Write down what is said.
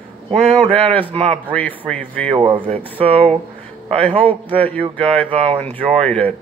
Well, that is my brief review of it. So, I hope that you guys all enjoyed it.